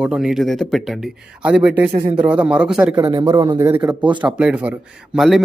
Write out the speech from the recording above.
Photo నీట్గా అయితే పెట్టండి. అది పెట్టేసేసిన తర్వాత మరొకసారి ఇక్కడ నెంబర్ 1 ఉంది కదా, ఇక్కడ post applied for మళ్ళీ.